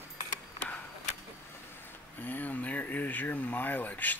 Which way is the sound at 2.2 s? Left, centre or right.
Left.